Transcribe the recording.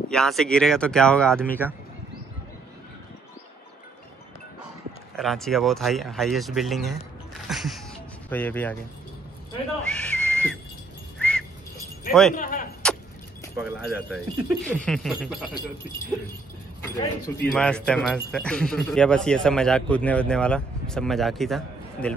यहाँ से गिरेगा तो क्या होगा आदमी का। रांची का बहुत हाईएस्ट बिल्डिंग है। तो ये भी आ गया। ओए पगला जाता है। मस्त है मस्त है। या बस ये सब मजाक कूदने वूदने वाला सब मजाक ही था। दिल।